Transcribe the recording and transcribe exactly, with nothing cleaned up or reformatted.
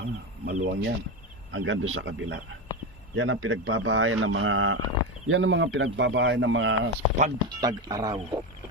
Maluwang yan. Hanggang doon sa kabila. Yan ang pinagbabahayan ng mga yan ang mga pinagbabahayan ng mga pagtag-araw.